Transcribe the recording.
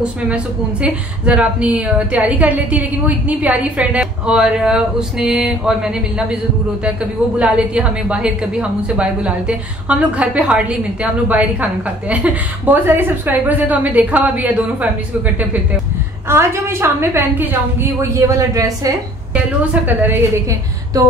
उसमें मैं सुकून से ज़रा अपनी तैयारी कर लेती। लेकिन वो इतनी प्यारी फ्रेंड है और उसने और मैंने मिलना भी ज़रूर होता है। कभी वो बुला लेती है हमें बाहर, कभी हम उसे बाहर बुला लेते हैं। हम लोग घर पे हार्डली मिलते हैं, हम लोग बाहर ही खाना खाते हैं। बहुत सारे सब्सक्राइबर्स हैं तो हमें देखा हुआ भी है दोनों फैमिलीज को इकट्ठे फिरते हैं। आज जो मैं शाम में पहन के जाऊंगी वो ये वाला ड्रेस है, येलो सा कलर है, ये देखें। तो।